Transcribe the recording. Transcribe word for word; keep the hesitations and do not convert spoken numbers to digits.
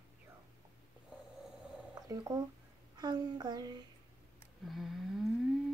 그리고 한글. 음.